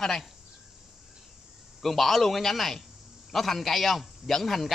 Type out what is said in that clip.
Ở đây Cường bỏ luôn cái nhánh này, nó thành cây không? Vẫn thành cây.